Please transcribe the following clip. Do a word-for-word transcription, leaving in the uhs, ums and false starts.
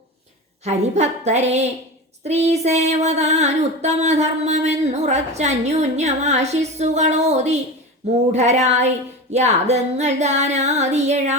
ഹരിഭക്തരെ, സ്ത്രീസേവ താനുത്തമധർമ്മമെന്നുറച്ചന്യോന്യമാശിസ്സുകളോതി മൂഢരായി യാഗങ്ങൾ ദാനാദിയഴ.